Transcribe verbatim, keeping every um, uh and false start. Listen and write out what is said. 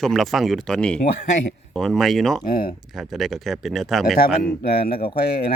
ชมรับฟังอยู่ตอนนี้ ว้าย มันใหม่อยู่เนาะ เออ ครับจะได้ก็แค่เป็นแนวทาง แต่ถ้ามัน แบ่งปัน เออนั่นก็ค่อย